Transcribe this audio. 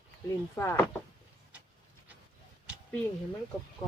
ลิ้นฟ้า ปิ้งให้มันกรอบๆ